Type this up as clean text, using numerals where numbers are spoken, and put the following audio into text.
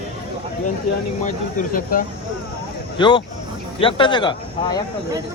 यांची आणि माहिती विचारू शकता. ह्यो एकटाच आहे का? हा, एकटाच.